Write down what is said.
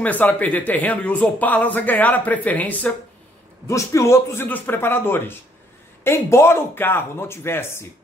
Começaram a perder terreno e os Opalas a ganhar a preferência dos pilotos e dos preparadores. Embora o carro não tivesse